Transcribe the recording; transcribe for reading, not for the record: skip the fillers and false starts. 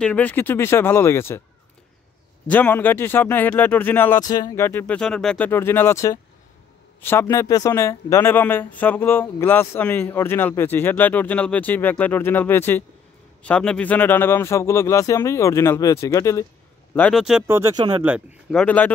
বেশ কিছু বিষয় ভালো লেগেছে, যেমন গাড়িটির সামনে হেডলাইট অরিজিনাল আছে, গাড়িটির পেছনের ব্যাকলাইট অরিজিনাল আছে, সামনে পেছনে ডানে বামে সবগুলো গ্লাস আমি অরিজিনাল পেয়েছি, হেডলাইট অরিজিনাল পেয়েছি, ব্যাকলাইট অরিজিনাল পেয়েছি, সামনে পিছনে ডানে বামে সবগুলো গ্লাসই আমি অরিজিনাল পেয়েছি। গাড়িটির লাইট হচ্ছে প্রজেকশন হেডলাইট, গাড়িটির লাইট।